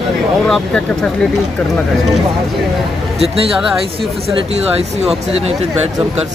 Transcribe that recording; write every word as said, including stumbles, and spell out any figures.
और आप क्या क्या फैसिलिटी करना चाहेंगे? जितने ज़्यादा I C U facilities, I C U oxygenated beds हम कर।